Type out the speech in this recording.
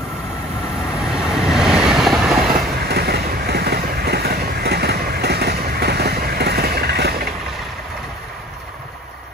(no speech)